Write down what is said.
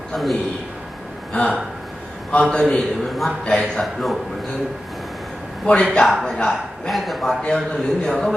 ตนี ความตนีมันมัดใจสัตว์โลกมันถึง บริจาคไม่ได้ แม้แต่บาทเดียวสลึงเดียวก็